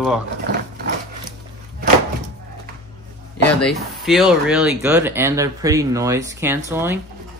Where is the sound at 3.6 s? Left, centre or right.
Centre.